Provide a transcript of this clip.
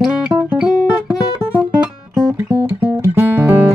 (no speech)